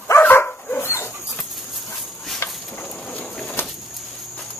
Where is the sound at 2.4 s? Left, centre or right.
Left.